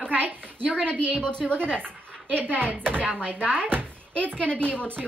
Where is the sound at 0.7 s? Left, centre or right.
Left.